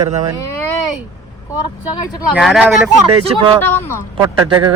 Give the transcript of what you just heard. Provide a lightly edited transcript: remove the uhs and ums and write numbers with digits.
ഏയ്, കുറച്ചാ കഴിച്ചിട്ടുള്ളൂ. ഞാൻ രാവിലെ ഫുഡ് കഴിച്ചപ്പോ പൊട്ടറ്റൊക്കെ.